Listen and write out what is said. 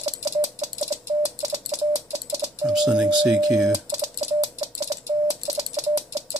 I'm sending CQ.